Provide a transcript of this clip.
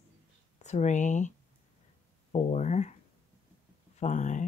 3, 4, 5.